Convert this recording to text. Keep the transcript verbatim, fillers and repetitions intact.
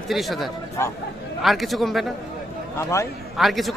তিরিশ হাজার। আর কিছু কমবে না? হ্যাঁ ভাই। আর কিছু?